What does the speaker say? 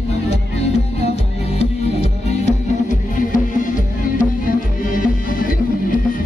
มีแฟนแล้วไหมมีแฟนแล้วไหมมีแฟนแล้วไหม